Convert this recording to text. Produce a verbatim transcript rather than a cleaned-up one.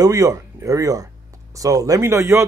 Here we are. Here we are. So let me know your